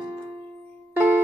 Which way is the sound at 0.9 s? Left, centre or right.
Right.